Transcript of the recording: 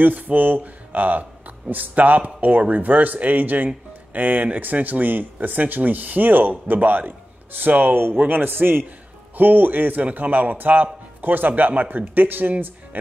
Youthful, stop or reverse aging, and essentially heal the body. So we're gonna see who is gonna come out on top. Of course, I've got my predictions.